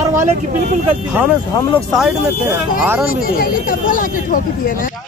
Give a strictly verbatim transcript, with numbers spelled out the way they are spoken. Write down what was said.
वाले की बिल्कुल गलती। हम हम लोग साइड में थे, हारन भी दिए। तब लाके ठोक दिए ना।